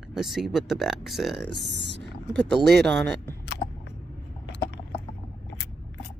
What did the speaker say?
Let's see what the back says. Put the lid on it.